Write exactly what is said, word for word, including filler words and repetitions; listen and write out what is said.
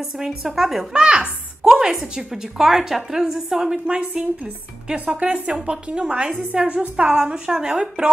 Crescimento do seu cabelo. Mas, com esse tipo de corte, a transição é muito mais simples, porque é só crescer um pouquinho mais e se ajustar lá no Chanel e pronto.